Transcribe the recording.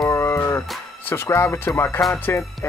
Subscribing to my content.